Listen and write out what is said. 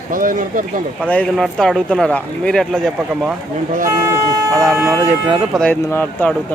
15.5తో అడుగుతున్నారా? మీరు ఎట్లా చెప్పకమ్మా? 16.5 చెప్పినారు, 15.5తో అడుగుతున్నారు.